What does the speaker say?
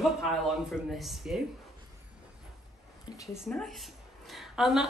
Another pylon from this view, which is nice. And